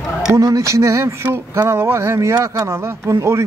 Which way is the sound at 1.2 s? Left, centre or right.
Right.